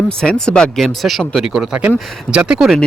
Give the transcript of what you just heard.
Sense বা game session তৈরি করে থাকেন, যাতে করে।